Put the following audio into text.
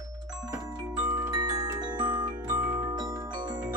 (no speech)